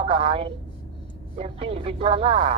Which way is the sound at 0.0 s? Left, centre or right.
Centre.